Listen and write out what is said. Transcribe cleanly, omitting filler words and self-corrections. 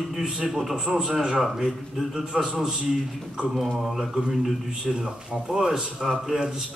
Ducey, Pontorson, Saint-Jean. Mais de toute façon, si la commune de Ducey ne la reprend pas, elle sera appelée à disparaître.